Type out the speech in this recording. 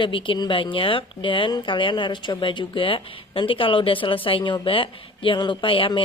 Udah bikin banyak dan kalian harus coba juga. Nanti kalau udah selesai nyoba, jangan lupa ya.